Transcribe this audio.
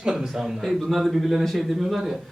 Çıkmadı mesela onlar. Hey, bunlar da birbirlerine şey demiyorlar ya.